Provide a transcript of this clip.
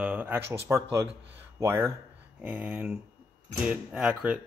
Actual spark plug wire and get accurate.